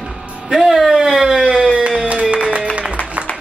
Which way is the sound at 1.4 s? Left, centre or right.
Right.